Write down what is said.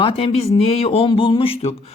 Zaten biz n'yi 10 bulmuştuk.